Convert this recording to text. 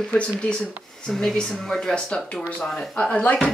Put some decent, maybe some more dressed up doors on it. I'd like to